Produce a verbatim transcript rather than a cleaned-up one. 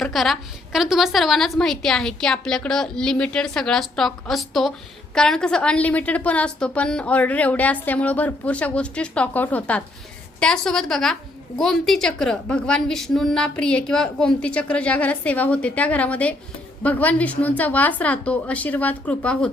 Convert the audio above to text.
करा, कारण तुम्हाला सर्वांनाच माहिती आहे की आपल्याकडं लिमिटेड सगळा स्टॉक असतो. कारण कसं अनलिमिटेड पण असतो, पण ऑर्डर एवढ्या असल्यामुळं भरपूरशा गोष्टी स्टॉक आउट होतात. त्यासोबत बघा, गोमती चक्र भगवान विष्णूंना प्रिय किंवा गोमती चक्र ज्या घरात सेवा होते त्या घरामध्ये भगवान विष्णूंचा वास राहतो, आशीर्वाद, कृपा होते.